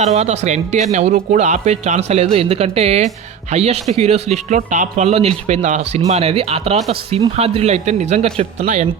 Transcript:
తర్వాత అసలు ఎన్టీఆర్ని ఎవరు కూడా ఆపే ఛాన్స్ లేదు. ఎందుకంటే హయ్యెస్ట్ హీరోస్ లిస్ట్లో టాప్ 1లో నిలిచిపోయింది ఆ సినిమా అనేది. ఆ తర్వాత సింహాద్రిలో అయితే నిజంగా చెప్తున్నా,